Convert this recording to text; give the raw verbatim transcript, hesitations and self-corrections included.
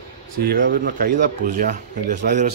Si llega a haber una caída, pues ya el slider.